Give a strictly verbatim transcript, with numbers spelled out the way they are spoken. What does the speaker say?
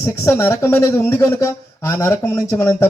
శిక్ష నరకం అనేది ఉంది కనుక ఆ నరకం నుంచి మనం.